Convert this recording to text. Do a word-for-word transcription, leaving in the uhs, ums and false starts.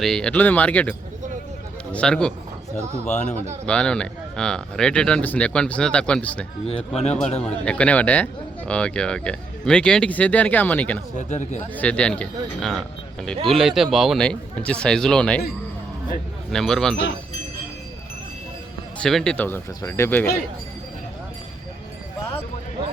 మరి ఎట్లుంది మార్కెట్ సరుకు? సరుకు బాగానే ఉంది. బాగానే ఉన్నాయి. ఆ, రేట్ ఎట్లా అనిపిస్తుంది? ఎక్కువ అనిపిస్తుంది, తక్కువ అనిపిస్తుంది? ఇవి ఎక్కువనే పడే మనకి. ఎక్కువనే పడ్డాయి. ఓకే ఓకే మీకేంటికి, సేద్యానికి అమ్మనికేనా? సేద్యానికే. సేద్యానికి. ఆ, అంటే దూళ్ళు అయితే బాగున్నాయి, మంచి సైజులో ఉన్నాయి. Number one దూళ్ళు. Seventy thousand friends, మరి డెబ్బై వేలు.